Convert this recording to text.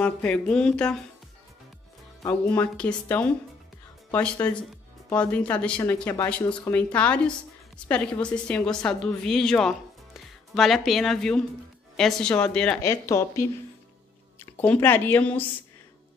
Pergunta, alguma questão, podem estar deixando aqui abaixo nos comentários. Espero que vocês tenham gostado do vídeo, ó. Vale a pena, viu? Essa geladeira é top. Compraríamos.